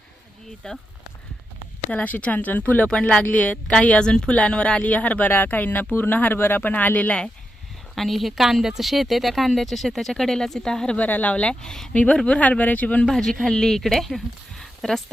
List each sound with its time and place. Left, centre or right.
0.6 s speech: centre
1.9 s speech: left
2.9 s speech: left
3.8 s speech: centre
7.9 s speech: centre
10.9 s speech: left; by 11.9 s centre
11.9 s speech: left
13.1 s speech: centre